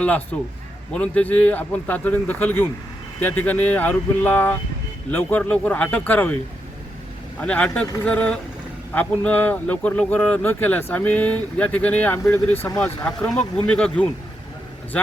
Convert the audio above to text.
असतो, म्हणून त्याची आपण तातडीने दखल घेऊन त्या ठिकाणी आरोपींना लवकर लवकर अटक करावी आणि अटक जर आपण लवकर लवकर न केल्यास आम्ही या ठिकाणी आंबेडकरी समाज आक्रमक भूमिका घेऊन.